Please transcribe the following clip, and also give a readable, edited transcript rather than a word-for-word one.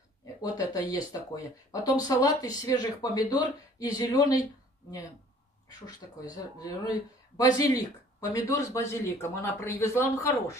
Вот это есть такое. Потом салат из свежих помидор и зеленый, не, что ж такое, зеленый базилик. Помидор с базиликом. Она привезла, он хороший.